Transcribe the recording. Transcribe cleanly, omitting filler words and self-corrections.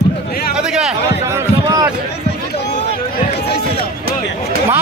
এদিকে।